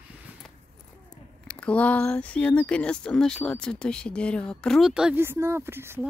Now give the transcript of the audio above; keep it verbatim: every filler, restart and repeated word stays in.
Класс, я наконец-то нашла цветущее дерево. Круто, весна пришла.